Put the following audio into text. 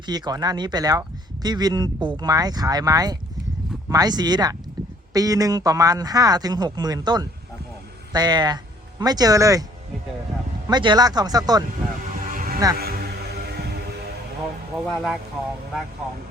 ก่อนหน้านี้ไปแล้ว พี่วินปลูกไม้ขายไม้ ไม้สีน่ะ ปีหนึ่งประมาณ5-6 หมื่นต้น ครับผม แต่ไม่เจอเลย ไม่เจอครับ ไม่เจอรากทองสักต้น ครับ นะ เพราะว่ารากทอง